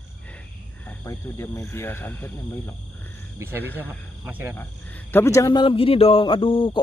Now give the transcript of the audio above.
Apa itu dia media santetnya Mbak Ilong? Bisa-bisa Mas Rian. Tapi jangan malam gini dong. Aduh, kok.